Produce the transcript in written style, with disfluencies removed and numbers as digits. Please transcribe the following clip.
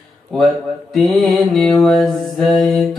والتين والزيتون.